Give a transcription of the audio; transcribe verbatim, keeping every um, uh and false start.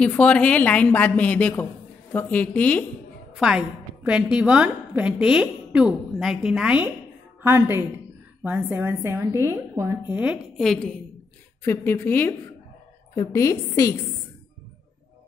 Four है, line बाद में है, देखो तो eighty five, twenty one, twenty two, ninety nine, hundred, one seven seventeen, one eight eighteen, fifty five, fifty six.